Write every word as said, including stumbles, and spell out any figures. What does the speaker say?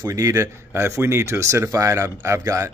We need it. Uh, if we need to acidify it, I've, I've got